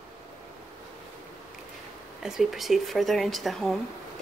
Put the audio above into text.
As we proceed further into the home,